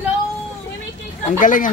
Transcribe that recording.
Ang galing.